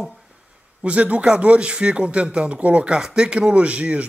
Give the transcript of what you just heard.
Os educadores ficam tentando colocar tecnologias.